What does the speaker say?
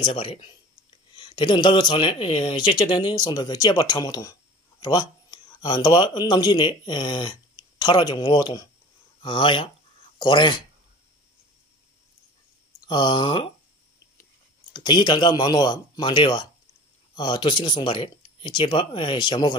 མཛད་པ་རེད། དེ་ནས་འདུལ་བའི་ཚོགས་ལས་གཞི་སྤྱི་དོན་ནས་གསུངས་པའི་གི་བཅས་པ་ཕྲ་མོ་དང་། རེད་བ། འདུལ་བ་རྣམ་འབྱེད་ནས་ཕྲ་རགས་ཀྱི་ངོ་བོ་དང་། ཡ། གོ་རིམ། དེ་ཡི་གང་ག་མ་ནོར་བ་མ་འདྲེས་པ། དུ་ཕྱིན་གསུངས་པ་རེད། བཅས་པ་ཞིབ་མོ་གི།